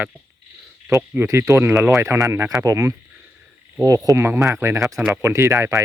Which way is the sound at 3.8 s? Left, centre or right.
Right.